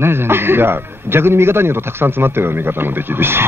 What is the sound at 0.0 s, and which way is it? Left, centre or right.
A man's voice, right.